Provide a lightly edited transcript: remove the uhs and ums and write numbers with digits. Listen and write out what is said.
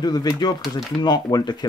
Do the video because I do not want to kill.